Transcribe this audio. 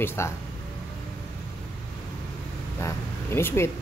Vista. Nah, ini switch.